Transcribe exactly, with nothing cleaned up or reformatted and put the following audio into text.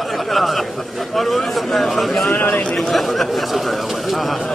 और वो भी।